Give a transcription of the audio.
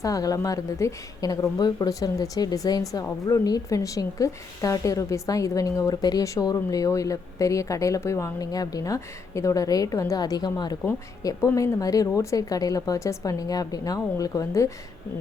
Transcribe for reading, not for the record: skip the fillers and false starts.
அகலமாக இருந்தது. எனக்கு ரொம்பவே பிடிச்சிருந்துச்சு. டிசைன்ஸு அவ்வளோ நீட் ஃபினிஷிங்க்கு 30 ருபீஸ் தான். இதுவே நீங்கள் ஒரு பெரிய ஷோரூம்லேயோ இல்லை பெரிய கடையில் போய் வாங்கினீங்க அப்படின்னா இதோட ரேட் வந்து அதிகமாக இருக்கும். எப்போவுமே இந்த மாதிரி ரோட் சைட் கடையில் பர்ச்சேஸ் பண்ணீங்க அப்படின்னா உங்களுக்கு வந்து